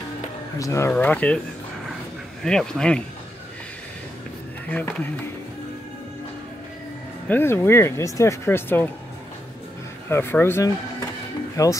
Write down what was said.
There's another rocket. I got plenty. I got plenty. This is weird. This Death Crystal, Frozen, L.